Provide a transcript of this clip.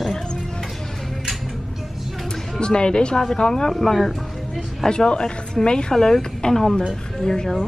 Echt. Dus nee, deze laat ik hangen. Maar hij is wel echt mega leuk en handig hier zo.